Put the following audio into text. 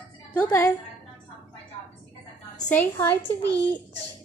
Bilbo, say hi to Veitch.